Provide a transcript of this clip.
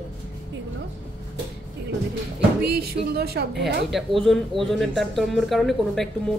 এগুলো দেখুন, খুবই সুন্দর সবগুলো। হ্যাঁ, এটা ওজনের তারতম্যের কারণে কোনোটা একটু।